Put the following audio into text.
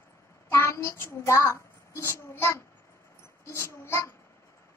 Tarantula, Ishulam, Ishulam.